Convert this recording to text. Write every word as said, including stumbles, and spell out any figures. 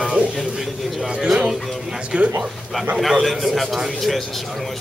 We did a really good job controlling them, not, It's good. Not, not letting them have too many transition points.